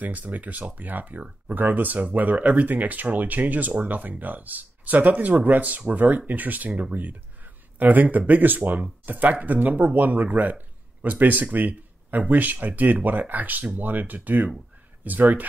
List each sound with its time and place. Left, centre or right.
0.0 s speech: right